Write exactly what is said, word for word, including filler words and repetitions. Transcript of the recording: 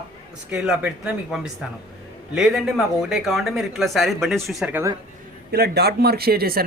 స్కేల్లో పెడితే మీకు పంపిస్తాను. లేదంటే మాకు ఒకటే కావాలంటే మీరు ఇట్లా శారీ బండిల్స్ చూసారు కదా, ఇలా dot mark share చేశారు.